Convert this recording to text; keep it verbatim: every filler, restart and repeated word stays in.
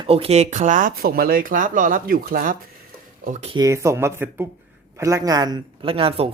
โอเคครับ ส่งมาเลยครับ รอรับอยู่ครับ โอเค ส่งมาเสร็จปุ๊บพนักงานพนักงานส่ง